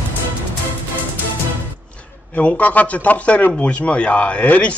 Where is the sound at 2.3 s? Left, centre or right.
Left.